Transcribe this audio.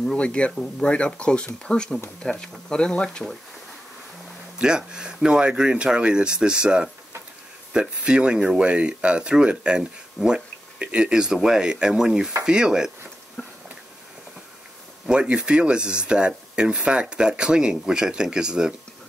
Really get right up close and personal with attachment, not intellectually. Yeah. No, I agree entirely. It's this, that feeling your way through it, and what is the way. And when you feel it, what you feel is that, in fact, that clinging, which I think is the